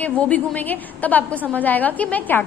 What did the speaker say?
वो भी घूमेंगे, तब आपको समझ आएगा कि मैं क्या।